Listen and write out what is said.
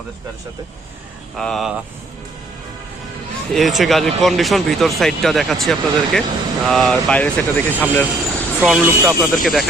আমাদের গাড়ির সাথে। এই হচ্ছে গাড়ির কন্ডিশন, ভিতর সাইডটা দেখাচ্ছি আপনাদেরকে, আর বাইরের সাইডটা দেখে সামনের ফ্রন্ট লুকটা আপনাদেরকে দেখা।